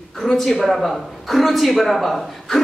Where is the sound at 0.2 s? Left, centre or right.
Centre.